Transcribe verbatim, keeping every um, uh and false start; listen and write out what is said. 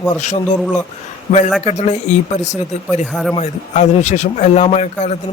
വർഷം തോറുമുള്ള വെള്ളക്കെട്ടിന് ഈ പരിസരത്ത് പരിഹാരമായത്. അതിനുശേഷം എല്ലാ മഴക്കാലത്തിനും.